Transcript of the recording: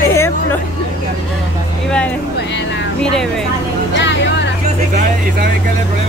Ejemplo. Mire, ve. ¿Y sabe qué es el problema?